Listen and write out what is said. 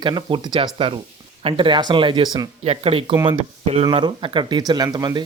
పూర్తి చేస్తారు. అంటే రేషనలైజేషన్, ఎక్కడ ఎక్కువ మంది పిల్లలు ఉన్నారు అక్కడ టీచర్లు ఎంతమంది.